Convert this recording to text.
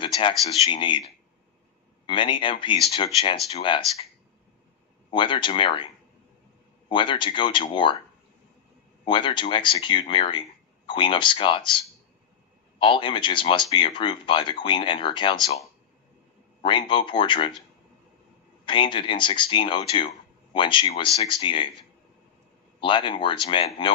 The taxes she need. Many MPs took chance to ask whether to marry, whether to go to war, whether to execute Mary, Queen of Scots. All images must be approved by the Queen and her council. Rainbow portrait. Painted in 1602, when she was 68. Latin words meant no.